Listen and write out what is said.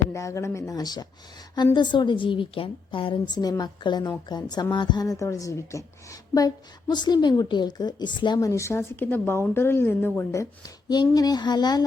ആകണമെന്ന ആശ, അന്തസ്സോടെ ജീവിക്കാൻ, പാരൻസിനെ മക്കളെ നോക്കാൻ, സമാധാനത്തോടെ ജീവിക്കാൻ. ബട്ട് മുസ്ലിം പെൺകുട്ടികൾക്ക് ഇസ്ലാം അനുശാസിക്കുന്ന ബൗണ്ടറിയിൽ നിന്നുകൊണ്ട് എങ്ങനെ ഹലാൽ